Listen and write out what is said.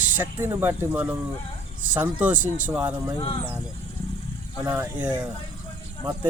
శక్తిని బట్టి మనము సంతోషించు వారమై ఉండాలి. మన మత్తయి.